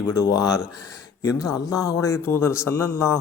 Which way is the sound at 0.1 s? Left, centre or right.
Centre.